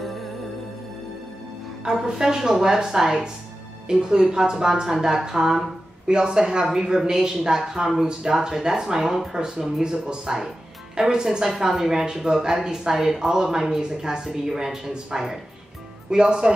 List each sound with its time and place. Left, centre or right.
1.9 s speech: centre